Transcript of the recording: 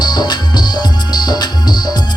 (no speech)